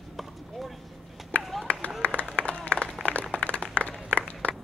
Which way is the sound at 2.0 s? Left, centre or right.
Left.